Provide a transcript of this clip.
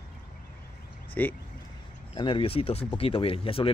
Sí, están nerviositos un poquito, miren, ya se.